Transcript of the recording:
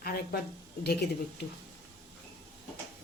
আর একবার ঢেকে দেবো একটু।